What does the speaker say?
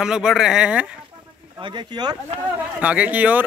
हम लोग बढ़ रहे हैं आगे की ओर, आगे की ओर।